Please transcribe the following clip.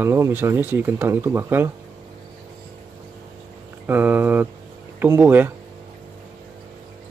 Kalau misalnya si kentang itu bakal tumbuh ya.